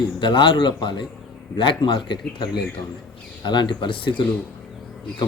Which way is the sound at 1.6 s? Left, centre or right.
Left.